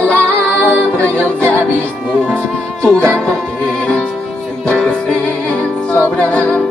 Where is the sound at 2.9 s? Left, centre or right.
Centre.